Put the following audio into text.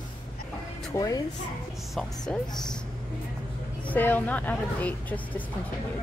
Toys, sauces. Sale not out of date, just discontinued.